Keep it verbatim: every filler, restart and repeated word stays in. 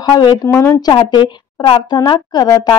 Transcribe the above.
व्हावेत म्हणून चाहते प्रार्थना करत आहेत.